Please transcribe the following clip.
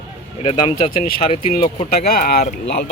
এটার দাম চাচ্ছেন 3.5 লক্ষ টাকা। আর লালটা।